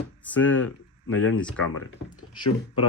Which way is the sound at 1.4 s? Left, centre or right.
Centre.